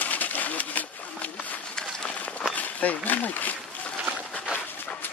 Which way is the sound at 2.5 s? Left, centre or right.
Left.